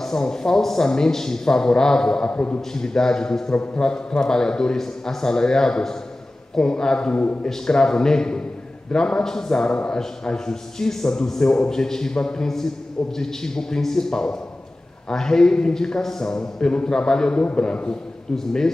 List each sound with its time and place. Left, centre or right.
0.0 s a man's voice: centre
2.3 s a man's voice: left
2.7 s a man's voice: centre